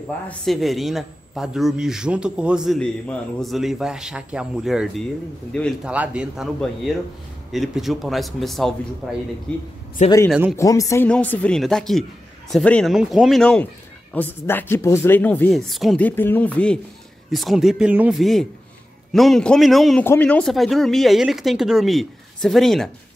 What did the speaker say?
Levar a Severina pra dormir junto com o Rosilei. Mano, o Rosilei vai achar que é a mulher dele, entendeu? Ele tá lá dentro, tá no banheiro. Ele pediu pra nós começar o vídeo pra ele aqui. Severina, não come isso aí não, Severina. Daqui. Severina, não come não. Daqui pro Rosilei não ver. Esconder pra ele não ver. Esconder pra ele não ver. Não, não come não, não come não. Você vai dormir. É ele que tem que dormir. Severina.